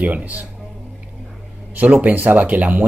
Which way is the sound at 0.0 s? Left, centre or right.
Right.